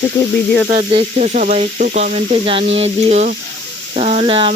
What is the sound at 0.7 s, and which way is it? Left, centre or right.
Sizzle, right.